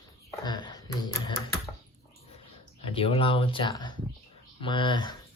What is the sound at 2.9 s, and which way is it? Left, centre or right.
Speech, centre.